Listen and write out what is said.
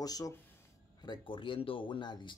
Recorriendo una distancia.